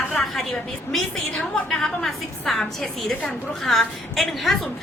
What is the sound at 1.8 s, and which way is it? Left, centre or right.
A woman's voice, centre.